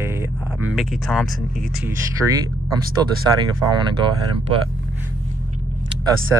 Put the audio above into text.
A Mickey Thompson ET Street. I'm still deciding if I want to go ahead and put a set.